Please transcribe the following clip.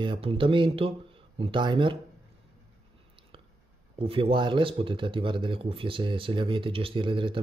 Appuntamento, un timer, cuffie wireless, potete attivare delle cuffie se le avete, gestirle direttamente.